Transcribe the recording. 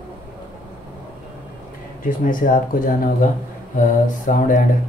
जिसमें से आपको जाना होगा साउंड एंड।